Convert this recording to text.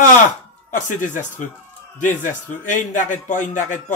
Ah, c'est désastreux. Désastreux. Et il n'arrête pas, il n'arrête pas.